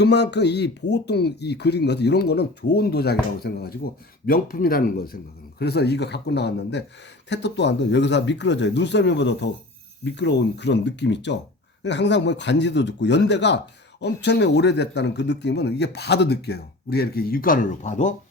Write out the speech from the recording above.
그만큼 이 보통 이 그린 것은 이런 거는 좋은 도자기라고 생각하시고 명품이라는 걸 생각하는 거예요. 그래서 이거 갖고 나왔는데 태토 또한도 여기서 미끄러져요. 눈썰매보다 더 미끄러운 그런 느낌 있죠. 그러니까 항상 뭐 관지도 좋고 연대가 엄청나게 오래됐다는 그 느낌은 이게 봐도 느껴요. 우리가 이렇게 육안으로 봐도.